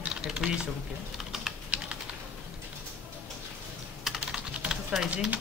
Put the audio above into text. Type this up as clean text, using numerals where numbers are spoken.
100VH 줘볼게요. Font sizing.